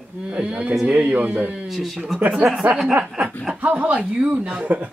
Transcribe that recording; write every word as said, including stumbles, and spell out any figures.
Hey, I can hear you on that. Sure, sure. So, so then, how, how are you now?